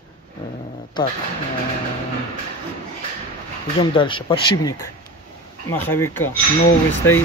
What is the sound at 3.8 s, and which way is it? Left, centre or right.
A man's voice, centre.